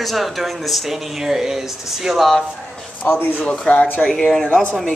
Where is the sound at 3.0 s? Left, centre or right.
Left.